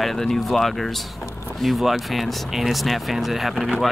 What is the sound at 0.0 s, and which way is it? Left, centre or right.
Speech, centre.